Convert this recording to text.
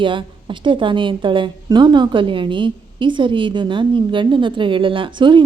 ಅಷ್ಟೇ ತಾನೇ ಅಂತಾಳೆ. ನೋ ನೋ ಕಲ್ಯಾಣಿ, ಈ ಸರಿ ಇದು ನಾನು ನಿನ್ನ ಗಂಡನ ಹತ್ರ ಹೇಳಲ್ಲ. ಸೂರ್ಯನ.